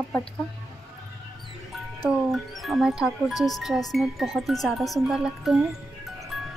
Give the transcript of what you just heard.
पटका। तो हमारे ठाकुर जी इस ड्रेस में बहुत ही ज़्यादा सुंदर लगते हैं।